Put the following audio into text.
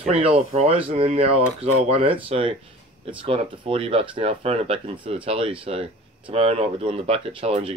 $20 prize, and then now, because I won it, so it's gone up to $40 now. I've thrown it back into the telly, so tomorrow night we're doing the bucket challenge again.